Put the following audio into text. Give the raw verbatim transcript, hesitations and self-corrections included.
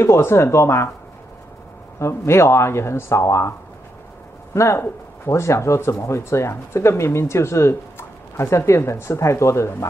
果是很多吗？呃，没有啊，也很少啊。那我想说，怎么会这样？这个明明就是好像淀粉吃太多的人嘛。